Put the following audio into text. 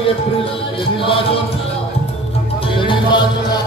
April নির্বাচন, এই নির্বাচনে।